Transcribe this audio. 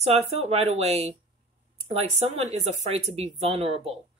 So I felt right away like someone is afraid to be vulnerable.